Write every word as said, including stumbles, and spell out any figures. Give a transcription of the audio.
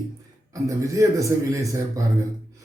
அந்த விஜயதசமியிலே சேர்ப்பார்கள்.